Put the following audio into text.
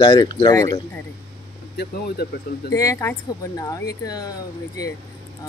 Direct ground water. Direct. ते खंय वयता पेट्रोल? ते कांयच खबर ना. हांव एक हेजे.